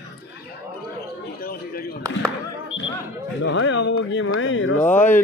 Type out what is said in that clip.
ल है अबको गेम है। ल।